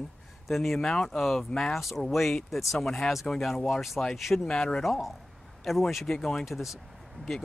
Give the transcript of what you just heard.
Then the amount of mass or weight that someone has going down a water slide shouldn't matter at all. Everyone should get going